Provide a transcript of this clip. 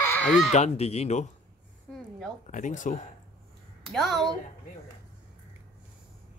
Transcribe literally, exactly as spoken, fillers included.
Are you done digging though? Hmm, nope. I think so. No.